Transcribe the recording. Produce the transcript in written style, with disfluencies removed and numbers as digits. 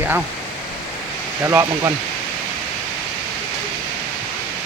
เอา เดี๋ยวรอมันก่อน